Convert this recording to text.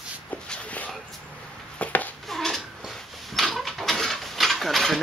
Got